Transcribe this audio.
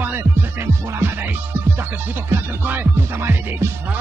Dă-te în pula mea de aici. Dacă-ți fut o creață în coaie, nu te mai ridici.